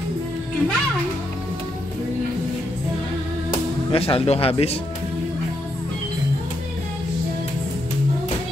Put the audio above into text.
Ya, saldo habis.